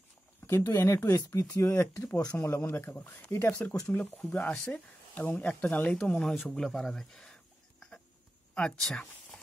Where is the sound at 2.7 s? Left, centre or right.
Left.